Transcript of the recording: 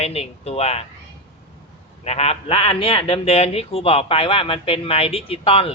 หนึ่งตัว นะครับ และอันเนี้ยเดิมๆที่ครูบอกไปว่ามันเป็นไมค์ดิจิตอล